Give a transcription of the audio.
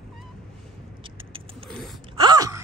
Ah!